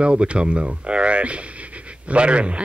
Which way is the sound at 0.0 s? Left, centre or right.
Right.